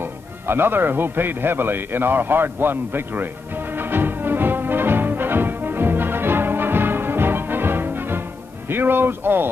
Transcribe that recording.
another who paid heavily in our hard-won victory. Heroes all.